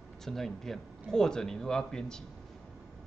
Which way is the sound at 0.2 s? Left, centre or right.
Centre.